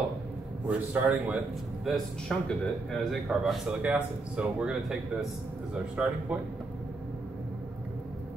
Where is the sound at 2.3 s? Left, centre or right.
Centre.